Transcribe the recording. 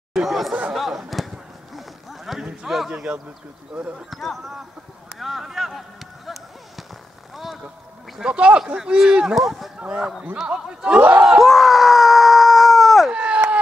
Qui va dire regarde de l'autre côté. T'entends? Oui. Non. Ouais. Oui.